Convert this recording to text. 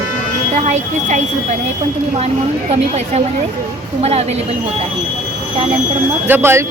तर हा एक पीस 40 रुपयाला. हे पण तुम्ही वाण म्हणून कमी पैशामध्ये तुम्हाला अवेलेबल होत आहे. त्यानंतर मग जर बल्क.